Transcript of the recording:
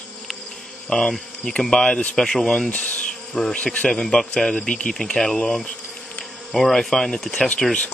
You can buy the special ones for $6-7 out of the beekeeping catalogs. Or I find that the Testors